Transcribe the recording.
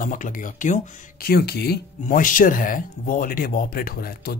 नमक लगेगा। क्यों? क्योंकि मॉइस्चर है वो ऑलरेडी एवॉपरेट हो रहा है, तो।